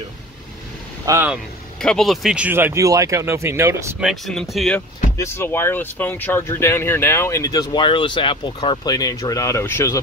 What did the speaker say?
Couple of features I do like, I don't know if you noticed, mentioned them to you. This is a wireless phone charger down here now, and it does wireless Apple CarPlay and Android Auto. It shows up.